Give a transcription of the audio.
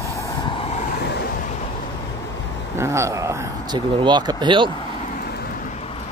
Take a little walk up the hill.